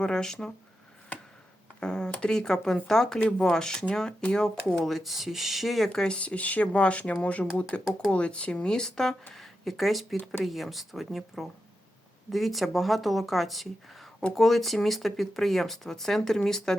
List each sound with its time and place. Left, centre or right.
0.0 s speech: centre
1.8 s speech: centre
5.9 s speech: centre